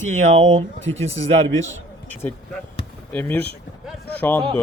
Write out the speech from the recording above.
Ya 10, Tekinsizler 1. Emir şu an.